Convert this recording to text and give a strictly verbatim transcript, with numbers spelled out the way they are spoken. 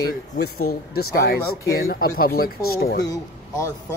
With full disguise okay in a public store. Who are from